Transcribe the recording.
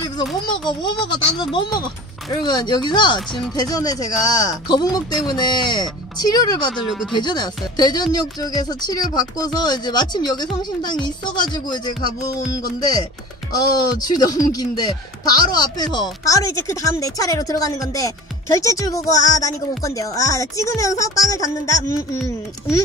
그래서 못 먹어, 못 먹어, 나도 못 먹어. 여러분, 여기서 지금 대전에 제가 거북목 때문에 치료를 받으려고 대전에 왔어요. 대전역 쪽에서 치료 받고서 이제 마침 여기 성심당이 있어가지고 이제 가본 건데, 줄 너무 긴데 바로 앞에서 바로 이제 그 다음 내 차례로 들어가는 건데 결제줄 보고 아, 난 이거 못 건데요. 아, 나 찍으면서 빵을 담는다.